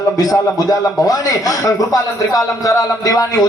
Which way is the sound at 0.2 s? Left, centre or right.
Left.